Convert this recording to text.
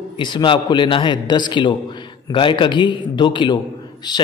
इसमें आपको लेना है 10 किलो गाय का घी, 2 किलो।